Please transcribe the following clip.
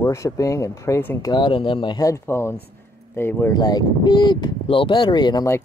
Worshiping and praising God, and then my headphones, they were like, beep, low battery, and I'm like,